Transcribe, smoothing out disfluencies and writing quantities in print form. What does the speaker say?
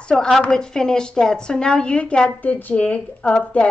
So I would finish that. So now you get the jig of that.